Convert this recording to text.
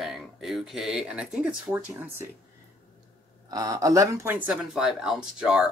Okay, and I think it's 14, let's see. 11.75 ounce jar.